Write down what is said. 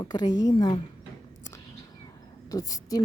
Країна. Тут стільки.